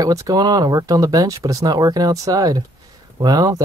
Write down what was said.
What's going on? I worked on the bench, but it's not working outside. Well,